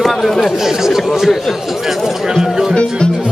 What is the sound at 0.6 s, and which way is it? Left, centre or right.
Speech, centre.